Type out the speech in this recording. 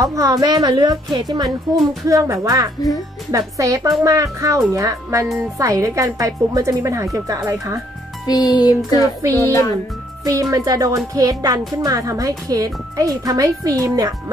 พอแม่มาเลือกเคสที่มันหุ้มเครื่องแบบว่า แบบ safe มากๆเข้าอย่างเงี้ย มันใส่ด้วยกันไปปุ๊บมันจะมีปัญหาเกี่ยวกับอะไรคะ ฟิล์ม คือฟิล์มมันจะโดนเคสดันขึ้นมาทำให้เคสทำให้ฟิล์มเนี่ย